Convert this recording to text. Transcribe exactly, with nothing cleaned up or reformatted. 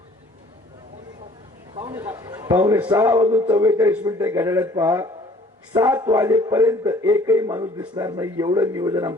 पावणे सहा वाजून चव्वेचाळीस मिनिटे घड्याळात पहा. सात वाजेपर्यंत एकही माणूस दिसणार नाही एवढं नियोजन.